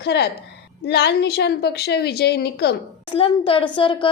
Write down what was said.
खरात, लाल निशान पक्ष विजय निकम, असलम तडसरकर.